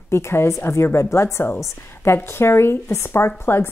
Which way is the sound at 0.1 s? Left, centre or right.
Left.